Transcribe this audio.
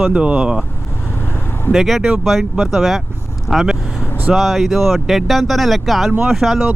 ಒಂದು negative point ಬರ್ತವೆ. ಆಮೇಲೆ ಸೊ ಇದು ಡೆಡ್ ಅಂತಲೇ ಲೆಕ್ಕ ಆಲ್ಮೋಸ್ಟ್ ಆಲು.